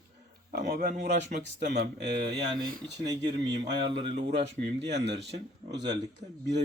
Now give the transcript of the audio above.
Ama ben uğraşmak istemem. Yani içine girmeyeyim, ayarlarıyla uğraşmayayım diyenler için özellikle 1'e.